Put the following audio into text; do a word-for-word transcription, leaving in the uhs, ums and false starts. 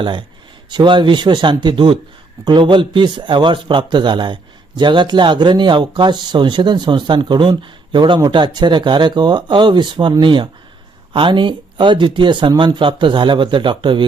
आहे. शिवाय विश्वशांती दूत, global peace awards प्राप्त झाला आहे. जगातल्या अग्रणी अवकाश संशोधन संस्थांकडून एवढा मोठा आश्चर्यकारक व अविस्मरणीय आणि अद्वितीय सन्मान प्राप्त झाल्याबद्दल डॉक्टर.